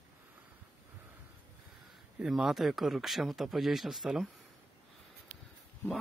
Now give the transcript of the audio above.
ఇది మాత యొక్క వృక్షము, తప చేసిన స్థలం.